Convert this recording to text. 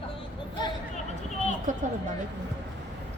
이 쿼터는 망했네.